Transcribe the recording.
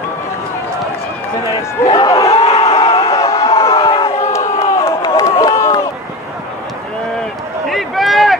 Keep it!